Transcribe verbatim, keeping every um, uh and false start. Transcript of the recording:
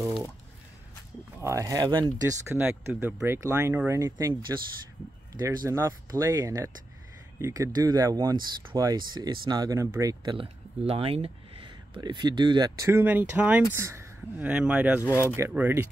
So I haven't disconnected the brake line or anything, just there's enough play in it. You could do that once, twice, it's not gonna break the line. But if you do that too many times, I might as well get ready.